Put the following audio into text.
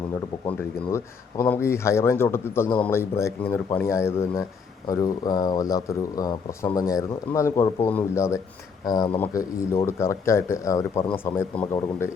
മുന്നോട്ട് പോയിക്കൊണ്ടിരിക്കുന്നത്. അപ്പോൾ നമുക്ക് ഈ ഹൈ റേഞ്ച് ഓട്ടത്തിൽ തന്നെ നമ്മളെ ഈ ബ്രേക്ക് ഇങ്ങനെ ഒരു പണിയായത് തന്നെ ഒരു വല്ലാത്തൊരു പ്രശ്നം തന്നെയായിരുന്നു. എന്നാലും കുഴപ്പമൊന്നുമില്ലാതെ നമുക്ക് ഈ ലോഡ് കറക്റ്റായിട്ട് അവർ പറഞ്ഞ സമയത്ത് നമുക്ക് അവിടെ കൊണ്ട്.